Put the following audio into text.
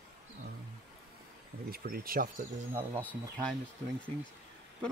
I think he's pretty chuffed that there's another Russell McCain that's doing things. But